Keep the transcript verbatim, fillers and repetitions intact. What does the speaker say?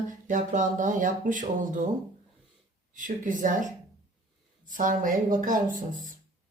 Yaprağından yapmış olduğum şu güzel sarmaya bir bakar mısınız?